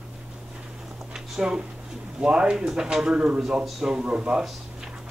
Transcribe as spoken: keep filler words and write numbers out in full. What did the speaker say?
So why is the Harberger result so robust?